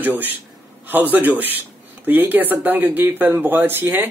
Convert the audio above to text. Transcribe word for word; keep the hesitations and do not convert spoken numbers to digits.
जोश, house the जोश। तो यही कह सकता हूँ क्योंकि फिल्म बहुत अच्छी है।